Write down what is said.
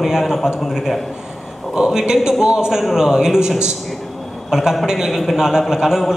முறையாக நான் பார்த்து கொண்டிருக்கிறேன். We tend to go after illusions. பல கற்பனைகளுக்கு பின்னால், பல கனவுகள்.